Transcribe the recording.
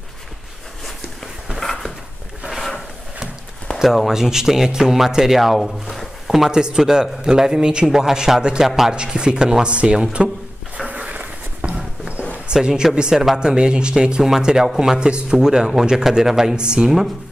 Então, a gente tem aqui um material com uma textura levemente emborrachada, que é a parte que fica no assento. Se a gente observar também, a gente tem aqui um material com uma textura onde a cadeira vai em cima.